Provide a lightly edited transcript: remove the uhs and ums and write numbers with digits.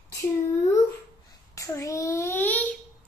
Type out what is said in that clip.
2, 3.